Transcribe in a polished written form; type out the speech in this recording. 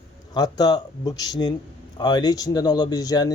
Hatta bu kişinin aile içinden olabileceğini.